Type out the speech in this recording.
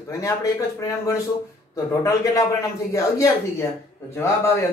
તો એને આપણે એક જ પરિણામ ગણશું. તો ટોટલ કેટલા પરિણામ થઈ ગયા? 11 થઈ ગયા. તો જવાબ આવે.